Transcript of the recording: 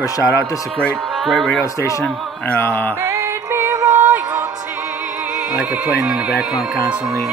A shout out. This is a great, great radio station. I like it playing in the background constantly.